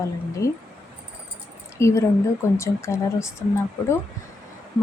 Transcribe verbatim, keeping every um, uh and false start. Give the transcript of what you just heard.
ఇవి రెండు కొంచెం కలర్ వస్తున్నప్పుడు.